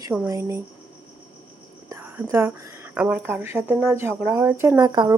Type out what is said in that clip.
সময় নেই। তা আমার কারোর সাথে না ঝগড়া হয়েছে, না কারোর।